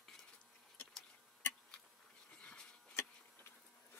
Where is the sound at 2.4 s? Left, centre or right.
Centre.